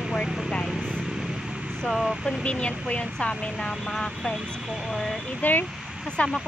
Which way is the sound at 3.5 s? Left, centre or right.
Centre.